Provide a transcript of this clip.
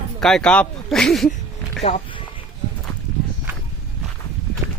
काय काप. काप.